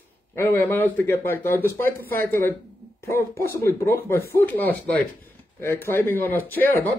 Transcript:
Anyway, I managed to get back down, despite the fact that I possibly broke my foot last night climbing on a chair. Not